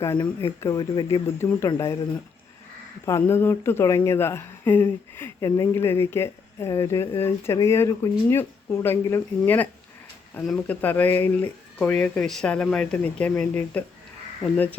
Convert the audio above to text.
ക്കാനും ഒക്കെ ഒരു വലിയ ബുദ്ധിമുട്ടുണ്ടായിരുന്നു. അപ്പം അന്ന് തൊട്ട് തുടങ്ങിയതാണ്, എന്നെങ്കിലും എനിക്ക് ഒരു ചെറിയൊരു കുഞ്ഞു കൂടെങ്കിലും ഇങ്ങനെ നമുക്ക് തറയിൽ കോഴിയൊക്കെ വിശാലമായിട്ട് നിൽക്കാൻ വേണ്ടിയിട്ട് ഒന്ന്.